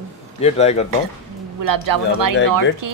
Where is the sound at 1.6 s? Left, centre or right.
Right.